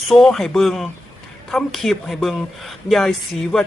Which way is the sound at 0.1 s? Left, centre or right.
Centre.